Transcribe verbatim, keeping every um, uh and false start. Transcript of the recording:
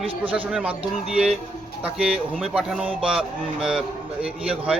Police প্রশাসনের মাধ্যম দিয়ে তাকে হোমে পাঠানো বা উম, আহ, ইয়ে হয়।